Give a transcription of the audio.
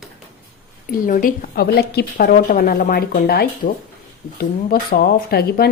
ಇಲ್ಲಿ ನೋಡಿ, ಅವಲಕ್ಕಿ ಪರೋಟವನ್ನೆಲ್ಲ ಮಾಡಿಕೊಂಡಾಯಿತು. ತುಂಬ ಸಾಫ್ಟಾಗಿ.